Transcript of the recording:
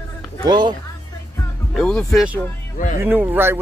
Well, it was official. Right. You knew right.